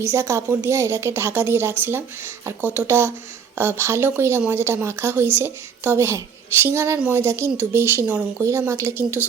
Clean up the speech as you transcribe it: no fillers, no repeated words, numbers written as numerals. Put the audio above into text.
ভিজা কাপড় দিয়া এটাকে ঢাকা দিয়ে রাখছিলাম। আর কতটা ভালো কইরা ময়দাটা মাখা হইছে। তবে হ্যাঁ, সিঙ্গারার ময়দা কিন্তু বেশি নরম কইরা মাখলে কিন্তু।